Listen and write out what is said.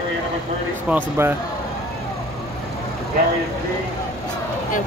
Sponsored by.